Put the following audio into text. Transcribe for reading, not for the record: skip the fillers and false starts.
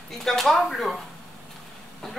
И добавлю.